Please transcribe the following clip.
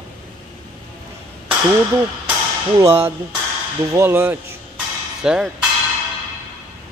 Tudo pro lado do volante, certo?